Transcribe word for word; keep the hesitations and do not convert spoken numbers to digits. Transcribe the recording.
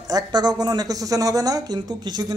এক টাকাও কোনো নেগোসিয়েশন হবে না, কিন্তু কিছুদিন।